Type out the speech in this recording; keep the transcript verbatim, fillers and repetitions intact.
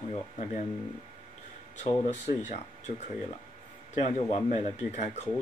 友那边抽的试一下就可以了，这样就完美的避开口。